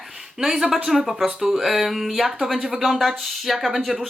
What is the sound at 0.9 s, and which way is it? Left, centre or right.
Speech, centre.